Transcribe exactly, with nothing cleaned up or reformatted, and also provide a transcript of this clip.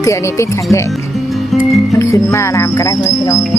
เถื่อนี้เป็นครั้งแรก มันขึ้นมาน้ำก็ได้เพื่อนพี่น้องเลย